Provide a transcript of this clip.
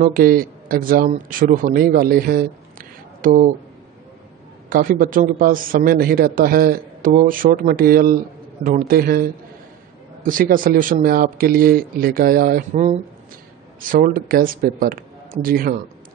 के एग्ज़ाम शुरू होने ही वाले हैं, तो काफ़ी बच्चों के पास समय नहीं रहता है, तो वो शॉर्ट मटेरियल ढूंढते हैं। उसी का सलूशन मैं आपके लिए लेकर आया हूँ, sold gas paper. जी हाँ।